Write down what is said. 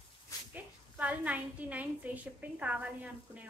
Okay, 1299 free shipping. కావాలి అనుకునే.